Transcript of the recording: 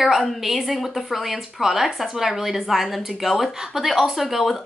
They're amazing with the Frilliance products. That's what I really designed them to go with, but they also go with